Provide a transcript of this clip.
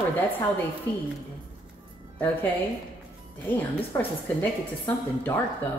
That's how they feed. Okay? Damn, this person's connected to something dark, though.